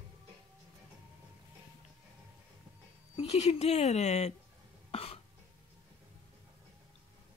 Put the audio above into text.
You did it.